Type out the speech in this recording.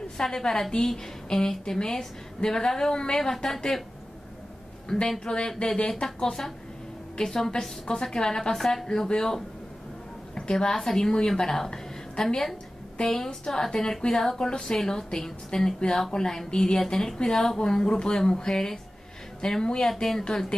Sale para ti en este mes. De verdad veo un mes bastante dentro de estas cosas que son cosas que van a pasar, los veo que va a salir muy bien parado. También te insto a tener cuidado con los celos, te insto a tener cuidado con la envidia, tener cuidado con un grupo de mujeres, tener muy atento el tema.